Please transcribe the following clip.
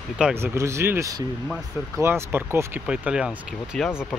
Итак, загрузились, и мастер-класс парковки по-итальянски. Вот я запарковался.